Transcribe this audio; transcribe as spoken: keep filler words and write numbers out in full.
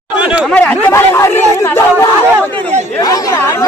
మరి.